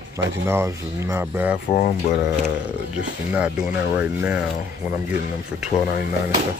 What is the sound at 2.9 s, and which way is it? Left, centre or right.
Speech, centre.